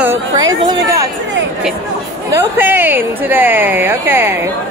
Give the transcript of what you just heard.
Praise the living God. No pain today. Okay.